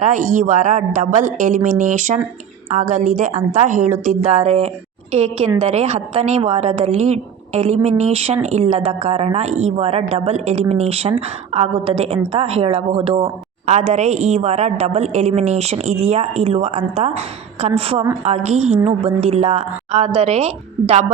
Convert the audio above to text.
ಈ ವಾರ double elimination ಆಗಲಿದೆ ಅಂತ ಹೇಳುತ್ತಿದ್ದಾರೆ. ಏಕೆಂದರೆ 10ನೇ ವಾರದಲ್ಲಿ ಎಲಿಮಿನೇಷನ್ ಇಲ್ಲದ ಕಾರಣ ಈ ವಾರ ಡಬಲ್ ಎಲಿಮಿನೇಷನ್ ಆಗುತ್ತದೆ ಅಂತ ಹೇಳಬಹುದು. ಆದರೆ ಈ ವಾರ ಡಬಲ್ ಎಲಿಮಿನೇಷನ್ ಇದೆಯಾ ಇಲ್ವಾ ಅಂತ ಕನ್ಫರ್ಮ್ ಆಗಿ ಇನ್ನೂ ಬಂದಿಲ್ಲ. ಆದರೆ.